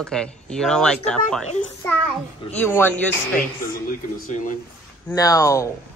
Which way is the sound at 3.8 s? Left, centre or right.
Left.